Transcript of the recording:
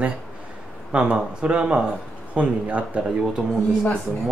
ね。まあまあ、それはまあ本人に会ったら言おうと思うんですけども。